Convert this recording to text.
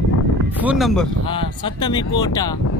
Phone number? ها، 7 ۾ ڪوٽ آ.